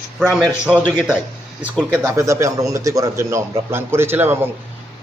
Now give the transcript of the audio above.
ফোরামের সহযোগিতায় স্কুলকে ধাপে ধাপে আমরা উন্নতি করার জন্য আমরা প্ল্যান করেছিলাম এবং।